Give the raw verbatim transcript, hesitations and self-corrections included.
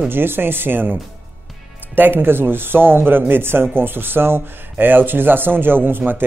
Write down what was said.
Disso eu ensino técnicas de luz e sombra, medição e construção, é, a utilização de alguns materiais.